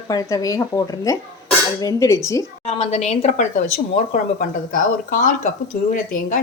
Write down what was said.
பழத்தை வேக போட்டிருந்தேன், அது வெந்துடுச்சு. நாம் அந்த நேந்திர பழத்தை வச்சு மோர் குழம்பு பண்ணுறதுக்காக ஒரு 1/4 கப்பு துருவின தேங்காய்.